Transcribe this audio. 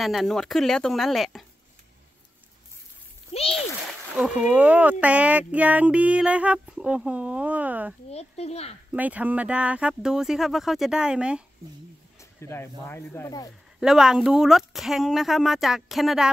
นั่นน่ะหนวดขึ้นแล้วตรงนั้นแหละ นี่ โอ้โห แตกอย่างดีเลยครับ โอ้โห เฮ้ยตึงอ่ะ ไม่ธรรมดาครับ ดูสิครับว่าเขาจะได้ไหม จะได้ไม้หรือได้อะไร ระหว่างดูรถแข่งนะคะ มาจากแคนาดา